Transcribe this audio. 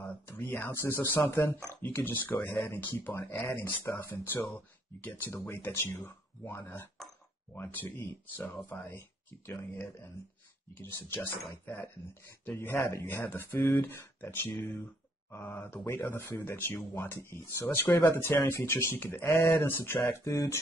3 ounces of something, you could just go ahead and keep on adding stuff until you get to the weight that you want to eat. So if I keep doing it, and you can just adjust it like that, and there you have it. You have the food that you, the weight of the food that you want to eat. So what's great about the taring feature is you can add and subtract food.